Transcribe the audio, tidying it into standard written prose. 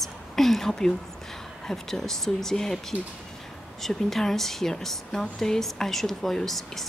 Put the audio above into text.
Hope you have the so easy happy shopping times here. Nowadays, I shoot for you is.